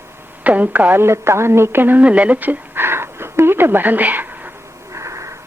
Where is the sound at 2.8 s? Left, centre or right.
Right.